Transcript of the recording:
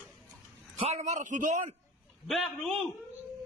Kha lamah ra thlu dawn. Bek ru.